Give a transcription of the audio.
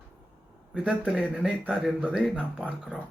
விதத்திலே நினைத்தார் என்பதை நாம் பார்க்கிறோம்.